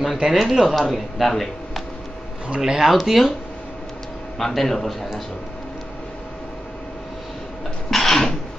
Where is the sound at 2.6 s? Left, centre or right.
Centre.